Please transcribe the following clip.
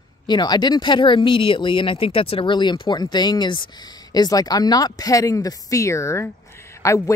You know, I didn't pet her immediately, and I think that's a really important thing is like, I'm not petting the fear. I